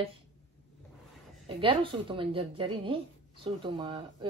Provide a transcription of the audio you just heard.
Garuu suutuma hin jarjarini, suutuma.